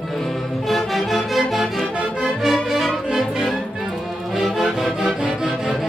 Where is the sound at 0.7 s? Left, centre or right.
Centre.